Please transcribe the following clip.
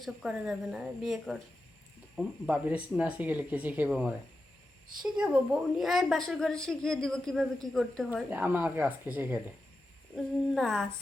এসব করা যাবে না, বিয়ে কর। বাবিরে না শিখেলে কে শিখাইবো আমারে? শিখাবো, বউ নিয়ে আয়, বাসর ঘরে শিখিয়ে দিব কিভাবে কি করতে হয়। আমাকে আজকে শিখে দে। না।